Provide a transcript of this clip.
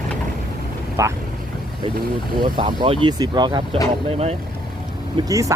ไปดูตัว 320 เราครับ จะออกได้ไหม เมื่อกี้